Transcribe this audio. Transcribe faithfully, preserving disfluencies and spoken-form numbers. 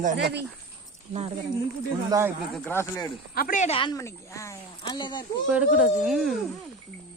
ஃபுல்லா இப்படி கிராஸ்ல எடு. அப்படியே ஆன் பண்ணிக்க. ஆன்ல தான் இருக்கு. இப்போ எடுக்கக்கூடாது. ம்.